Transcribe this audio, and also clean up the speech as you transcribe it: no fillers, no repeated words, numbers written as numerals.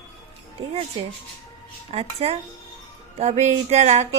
ঠিক আছে। আচ্ছা, তবে এইটা রাখলাম।